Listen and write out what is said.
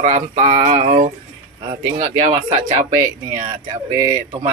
Rantau. Tengok dia masak cabai ni ah, cabai.